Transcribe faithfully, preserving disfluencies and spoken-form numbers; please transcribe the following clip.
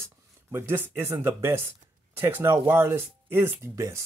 But this isn't the best. TextNow Wireless is the best.